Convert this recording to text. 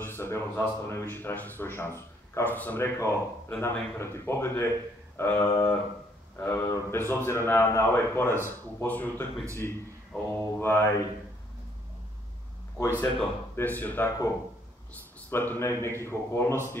Sa belom zastavom, nego će tražiti svoju šansu. Kao što sam rekao, pred nama je imperativ pobede, bez obzira na ovaj poraz u poslednjoj utakmici, koji se eto desio tako spletom nekih okolnosti.